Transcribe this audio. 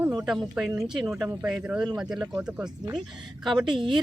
130 నుంచి 135 రోజుల మధ్యలో కోతకు వస్తుంది. కాబట్టి ఈ